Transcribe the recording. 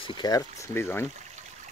Kert, bizony.